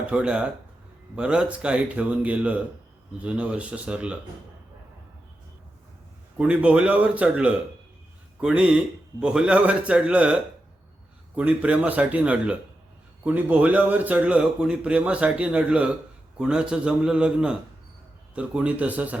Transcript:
आठवड्यात बरंच काही ठेवून गेलं, जुनं वर्ष सरलं. कुणी बोहल्यावर चढलं, कुणी बोहल्यावर चढलं, कुणी प्रेमासाठी नडलं, कुणी बोहल्यावर चढलं, कुणी प्रेमासाठी नडलं. कुणाचं जमलं लग्न तर कुणी तसंच.